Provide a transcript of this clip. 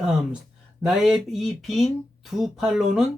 arms. 나의 이 빈 두 팔로는.